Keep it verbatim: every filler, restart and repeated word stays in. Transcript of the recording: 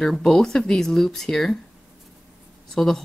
Both of these loops here, so the